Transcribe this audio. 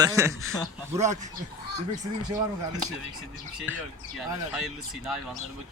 Burak, demek istediğin bir şey var mı kardeşim? Demek istediğim bir şey yok. Yani Aynen. hayırlısıyla hayvanlara.